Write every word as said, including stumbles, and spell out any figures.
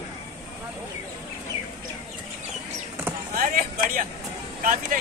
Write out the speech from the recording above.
अरे बढ़िया, काफी।